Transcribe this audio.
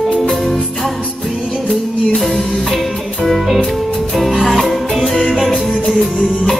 Start spreading the news. I live today.